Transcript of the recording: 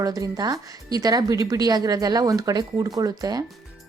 ಈ ಥರ ಬಿಡಿ ಬಿಡಿಯಾಗಿರೋದೆಲ್ಲ ಒಂದು ಕಡೆ ಕೂಡ್ಕೊಳ್ಳುತ್ತೆ.